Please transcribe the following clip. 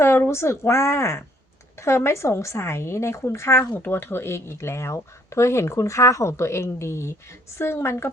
ธอรู้สึกว่า เธอไม่สงสัยในคุณค่าของตัวเธอเองอีกแล้ว เธอเห็นคุณค่าของตัวเองดี ซึ่งมันก็